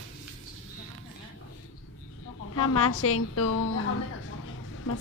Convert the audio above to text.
ถ้ามาเชียงตุง มา